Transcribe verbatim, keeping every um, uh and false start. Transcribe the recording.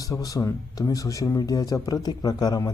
दिवसापासून तुम्ही सोशल मीडियाच्या प्रत्येक प्रकारामध्ये.